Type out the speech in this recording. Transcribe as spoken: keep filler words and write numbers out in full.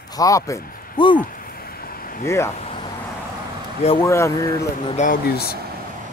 Popping. Woo! Yeah. Yeah, we're out here letting the doggies.